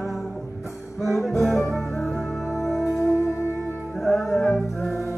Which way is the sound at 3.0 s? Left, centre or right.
Left.